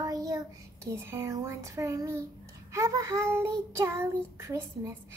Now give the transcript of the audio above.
You, kiss her once for me. Have a holly jolly Christmas.